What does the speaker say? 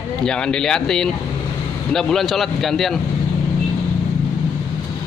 Jangan diliatin. Udah bulan sholat gantian.